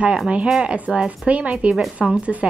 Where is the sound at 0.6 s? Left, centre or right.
Right.